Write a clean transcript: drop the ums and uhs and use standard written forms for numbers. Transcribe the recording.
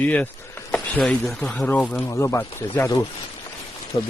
Jest. Przejdę trochę rowem. O, zobaczcie, zjadł sobie.